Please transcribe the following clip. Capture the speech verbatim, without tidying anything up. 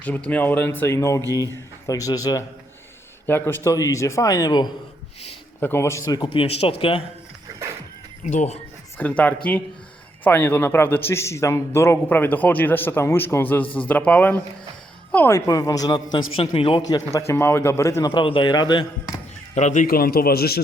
Żeby to miało ręce i nogi, także że jakoś to idzie. Fajnie, bo taką właśnie sobie kupiłem szczotkę do wkrętarki. Fajnie to naprawdę czyści, tam do rogu prawie dochodzi, resztę tam łyżką zdrapałem. O i powiem wam, że na ten sprzęt Milwaukee, jak na takie małe gabaryty, naprawdę daje radę. Radyjko nam towarzyszy.